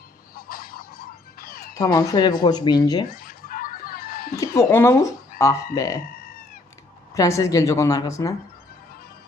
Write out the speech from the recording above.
Tamam, şöyle bir koç birinci. Git bu ona vur. Ah be. Prenses gelecek onun arkasına.